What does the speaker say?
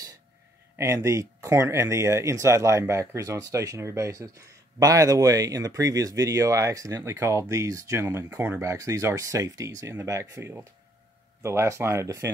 And the corner and the inside linebacker is on stationary bases. By the way, in the previous video, I accidentally called these gentlemen cornerbacks. These are safeties in the backfield. The last line of defense.